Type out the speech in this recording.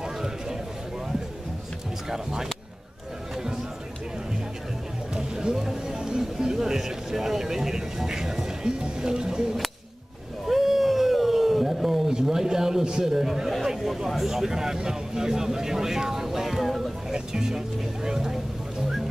He's got a 9. That ball is right down the center.